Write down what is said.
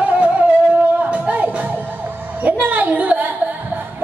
என்னடா இழுவ?